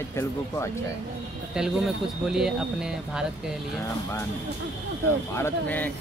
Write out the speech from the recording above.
तेलुगु को अच्छा है। तो तेलुगु में कुछ बोलिए अपने भारत के लिए। भारत में।